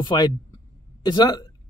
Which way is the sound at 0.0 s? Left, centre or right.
Centre.